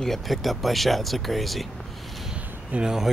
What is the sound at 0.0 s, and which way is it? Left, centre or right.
Speech, centre.